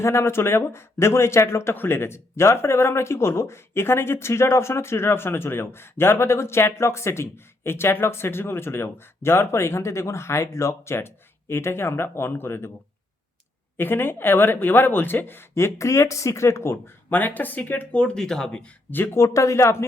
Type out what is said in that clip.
এখানে আমরা চলে যাব। দেখুন এই চ্যাট লকটা খুলে গেছে। যাওয়ার পর এবার আমরা কি করব, এখানে যে থ্রি ডট অপশানে, থ্রি ডট অপশানে চলে যাব। যাওয়ার পর দেখুন chat lock setting, এই chat lock setting করে চলে যাব। যাওয়ার পর এখান থেকে দেখুন hide lock chat, এটাকে আমরা অন করে দেবো। এখানে এবারে বলছে যে create secret code, মানে একটা সিক্রেট কোড দিতে হবে, যে কোডটা দিলে আপনি